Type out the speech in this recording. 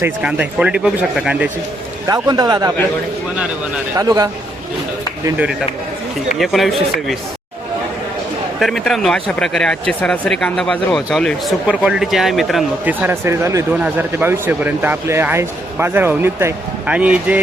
Size कांदा आहे. Quality बघू शकता कांद्याची. गाव कोणतं दादा आपलं? तालुका? दिंडोरी तालुका. ठीक, 1926. तर मित्रांनो, अशा प्रकारे आजचे सरासरी कांदा बाजारभाव चालू आहे. सुपर क्वालिटीचे आहे मित्रांनो, ते सरासरी चालू आहे 2000 ते 2200पर्यंत आपले आहे बाजारभाव निघत आहे आणि जे.